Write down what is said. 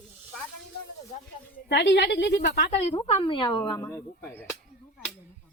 જાડી જાડી જ લીધી બા, પાતળી શું કામ નહીં આવે આમાં? સુકાઈ જાય.